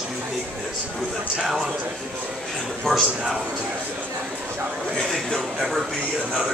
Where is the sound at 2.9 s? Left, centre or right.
Centre.